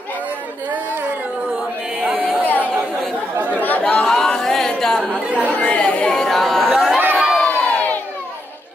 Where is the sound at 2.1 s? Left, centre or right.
Right.